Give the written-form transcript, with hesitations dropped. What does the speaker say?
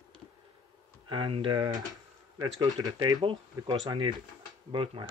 And let's go to the table, because I need both my